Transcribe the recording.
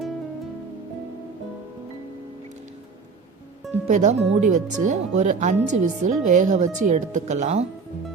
இப்போ இதை மூடி வச்சு ஒரு 5 விசில் வேக வச்சு எடுத்துக்கலாம்.